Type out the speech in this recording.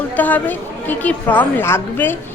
বলতে হবে, কী কী ফর্ম লাগবে।